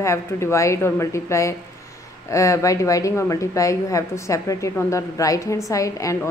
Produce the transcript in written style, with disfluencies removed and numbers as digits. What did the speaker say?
Have to divide or multiply. By dividing or multiply, you have to separate it on the right hand side and